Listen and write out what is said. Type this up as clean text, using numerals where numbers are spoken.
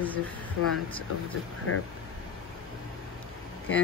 Is the front of the crepe. You can